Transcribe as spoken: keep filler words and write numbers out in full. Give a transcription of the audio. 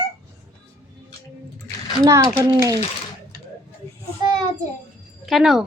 না, ওখানে নেই। কোথায় আছে? কেন?